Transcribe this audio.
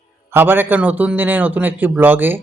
আবার একটা নতুন দিনে নতুন একটি ব্লগে।